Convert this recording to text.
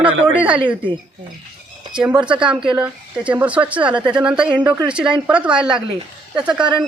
कोरडी झाली होती. चेंबरचं काम केलं, ते चेंबर स्वच्छ झालं. त्याच्यानंतर इंडोक्रीटची लाईन परत व्हायला लागली. त्याचं कारण.